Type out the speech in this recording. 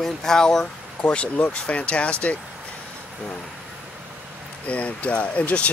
Wind power. Of course, it looks fantastic. And just